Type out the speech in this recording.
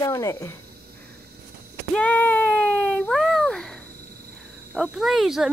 Don't it? Yay! Well, oh, please let